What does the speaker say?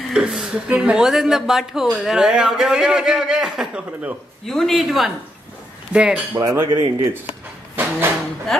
More than the butthole. Yeah, okay. I want to know. You need one. There. But I'm not getting engaged. Yeah.